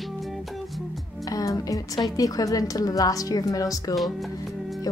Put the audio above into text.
It's like the equivalent to the last year of middle school. It